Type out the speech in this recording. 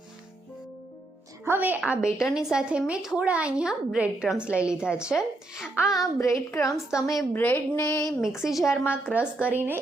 હવે આ બેટરની સાથે મેં થોડા અહીંયા બ્રેડ ક્રમ્સ લઈ લીધા છે. આ બ્રેડ ક્રમ્સ તમે બ્રેડને મિક્સી જારમાં ક્રશ કરીને.